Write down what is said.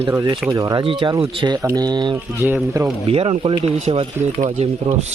મિત્રો, જોઈ શકો છો, હરાજી ચાલુ જ છે. અને જે મિત્રો બિયારણ ક્વોલિટી વિશે વાત કરીએ તો આજે મિત્રો.